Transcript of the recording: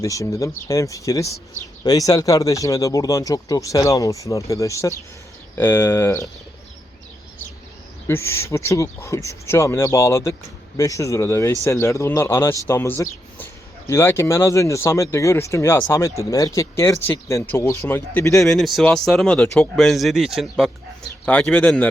Kardeşim dedim. Hem fikiriz. Veysel kardeşime de buradan çok çok selam olsun arkadaşlar. 3,5 3,5'a mı ne bağladık. 500 lirada Veysel'lerde. Bunlar anaç damızlık. Lakin ben az önce Samet'le görüştüm. Ya Samet dedim, erkek gerçekten çok hoşuma gitti. Bir de benim Sivaslarıma da çok benzediği için bak takip edenler.